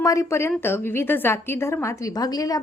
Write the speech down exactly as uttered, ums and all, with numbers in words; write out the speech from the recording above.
कुमारीपर्यंत विविध जाती धर्मात विभागलेल्या.